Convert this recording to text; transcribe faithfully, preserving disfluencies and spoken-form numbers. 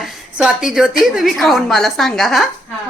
स्वाती, ज्योती, तुम्ही खाऊन मला सांगा हा.